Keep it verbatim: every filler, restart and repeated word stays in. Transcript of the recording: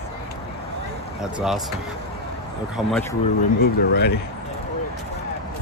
That's awesome. Look how much we removed already.